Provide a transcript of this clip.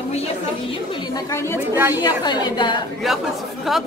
Мы ехали, ехали, наконец приехали, да. Я хоть в кадр.